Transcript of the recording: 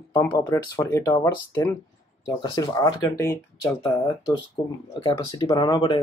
Pump operates for 8 hours, then तो अगर सिर्फ 8 घंटे ही चलता है तो उसको कैपेसिटी बढ़ाना पड़ेगा।